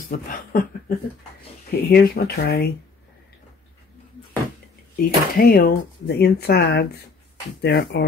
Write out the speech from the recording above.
Here's my tray. You can tell the insides there are.